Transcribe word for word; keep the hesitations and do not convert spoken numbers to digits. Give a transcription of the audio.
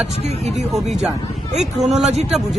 আজকে ইডি অভিযান, এই ক্রোনোলজিটা বুঝে।